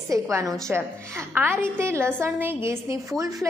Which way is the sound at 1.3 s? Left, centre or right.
Right.